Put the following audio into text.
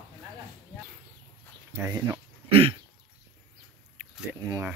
ໄງເນາະ ລ້ຽງງົວ.